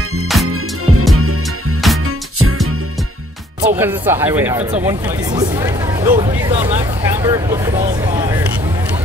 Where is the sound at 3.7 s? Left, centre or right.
Centre.